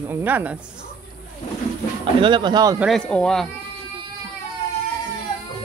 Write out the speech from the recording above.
Con ganas. ¿Y no le pasaba el fresco, va?